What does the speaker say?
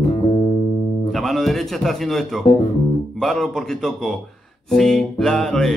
La mano derecha está haciendo esto. Barro porque toco si, la, re.